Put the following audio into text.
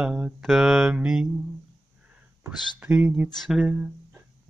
Утомил пустыни цвет.